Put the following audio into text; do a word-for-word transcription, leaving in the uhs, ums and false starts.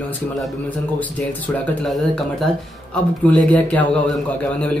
की मतलब अभिमन्यु को उस जेल से छुड़ाकर चला जाता है कमरताज। अब क्यों ले गया, क्या होगा वो हमको आगे आने वाली।